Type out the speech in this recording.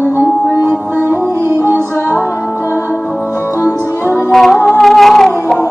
Everything as I've done until today.